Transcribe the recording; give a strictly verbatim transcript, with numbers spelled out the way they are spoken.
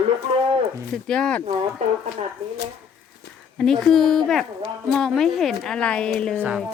ลูก สุดยอด ๆหนอโตขนาดนี้แล้ว อันนี้คือแบบมองไม่เห็นอะไรเลย